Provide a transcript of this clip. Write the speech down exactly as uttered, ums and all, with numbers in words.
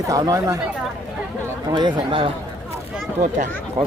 สาวน้อยมา ทำไมจะส่งได้วะ โทษจ้ะขอ